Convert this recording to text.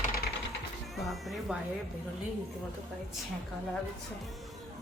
বাপরে, বাইরে বেরোলেই রীতিমতো গায়ে ছ্যাঁকা লাগছে।